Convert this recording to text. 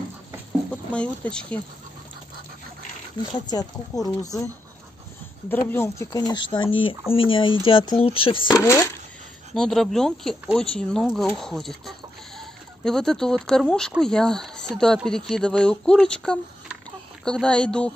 Вот мои уточки не хотят кукурузы. Дробленки, конечно, они у меня едят лучше всего, но дробленки очень много уходит. И вот эту вот кормушку я сюда перекидываю курочкам, когда иду.